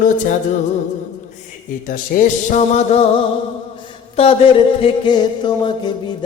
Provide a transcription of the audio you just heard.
চাদর, এটা শেষ সমাদর, তাদের থেকে তোমাকে বিদায়।